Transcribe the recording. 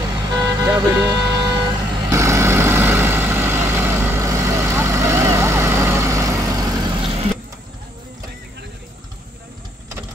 जा वीडियो।